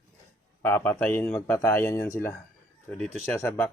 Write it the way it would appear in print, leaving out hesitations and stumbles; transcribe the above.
Papatayin, magpatayan yan sila. So dito siya sa back.